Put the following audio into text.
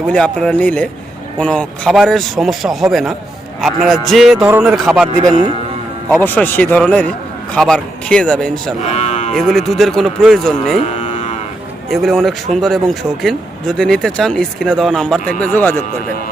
এগুলি আপনারা নিলে কোনো খাবারের সমস্যা হবে না। আপনারা যে ধরনের খাবার দিবেন অবশ্যই সেই ধরনের খাবার খেয়ে যাবে ইনশাল্লাহ। এগুলি দুধের কোনো প্রয়োজন নেই। এগুলি অনেক সুন্দর এবং শৌখিন। যদি নিতে চান স্ক্রিনে দেওয়া নাম্বার থাকবে, যোগাযোগ করবেন।